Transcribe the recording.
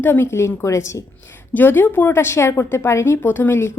আমি ক্লিন করেছি, যদিও পুরোটা শেয়ার করতে পারিনি। প্রথমে।